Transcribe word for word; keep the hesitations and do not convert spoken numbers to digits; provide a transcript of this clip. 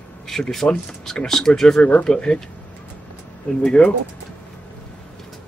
Should be fun. It's gonna squidge everywhere, but hey, in we go.